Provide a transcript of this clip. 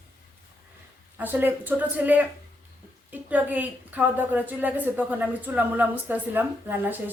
আসলে ছোট ছেলে একটু আগেই খাওয়া দাওয়া করে চলে গেছে, তখন আমি চুলা মুলা মুছতেছিলাম, রান্না শেষ।